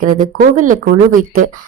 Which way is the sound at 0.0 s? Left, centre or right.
Right.